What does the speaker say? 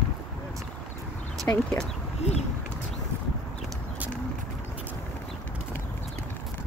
Thank you.